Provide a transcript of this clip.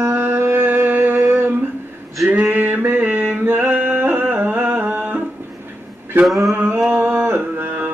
I'm dreaming of pure love.